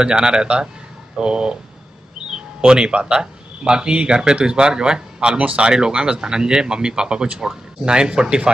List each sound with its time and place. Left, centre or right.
0.0 s speech: right
2.6 s speech: right